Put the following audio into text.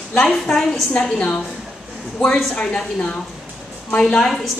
Lifetime is not enough. Words are not enough. My life is